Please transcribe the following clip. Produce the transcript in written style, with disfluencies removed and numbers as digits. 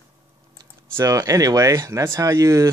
So anyway, that's how you